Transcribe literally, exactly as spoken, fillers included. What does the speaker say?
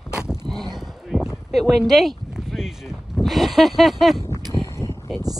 Bit windy. Freezing. It's